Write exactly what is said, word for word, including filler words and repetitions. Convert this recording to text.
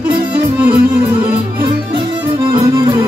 (no speech)